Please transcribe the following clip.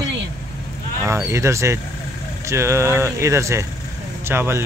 हाँ, इधर से चावल।